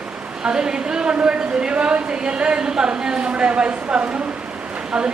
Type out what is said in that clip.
അത് വീട്ടിൽ കൊണ്ടുപോയിട്ട് ദുരുപയോഗം ചെയ്യല്ലേ എന്ന് പറഞ്ഞ് നമ്മുടെ വൈസ് പറഞ്ഞു. അതിന്.